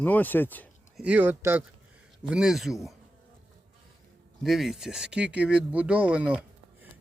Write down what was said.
Носять і отак внизу. Дивіться, скільки відбудовано.